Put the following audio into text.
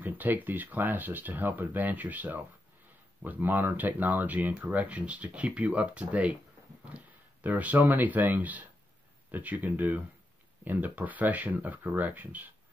Can take these classes to help advance yourself with modern technology and corrections to keep you up to date. There are so many things that you can do in the profession of corrections.